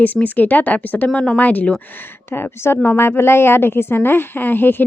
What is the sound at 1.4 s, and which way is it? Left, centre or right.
Speech, left.